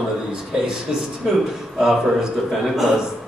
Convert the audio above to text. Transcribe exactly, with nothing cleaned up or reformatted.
Of these cases too, uh, for his defendant, because.